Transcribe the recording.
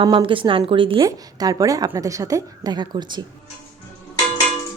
মাম্মামকে স্নান করে দিয়ে তারপরে আপনাদের সাথে দেখা করছি।